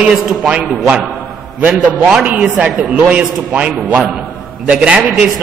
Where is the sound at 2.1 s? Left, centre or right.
Centre.